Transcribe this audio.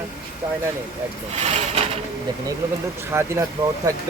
China net একদম। দেখেন, এগুলো কিন্তু 3.5 হাত বহর থাকবে।